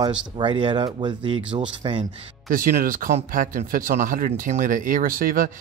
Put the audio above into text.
Radiator with the exhaust fan. This unit is compact and fits on a 110 litre air receiver.